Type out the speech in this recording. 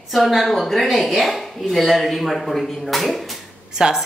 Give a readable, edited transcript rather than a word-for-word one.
So ನಾನು ಒಗ್ಗರಣೆಗೆ ಇಲ್ಲೆಲ್ಲ ರೆಡಿ ಮಾಡ್ಕೊಂಡಿದ್ದೀನಿ ನೋಡಿ. ಸಾಸಿವೆ.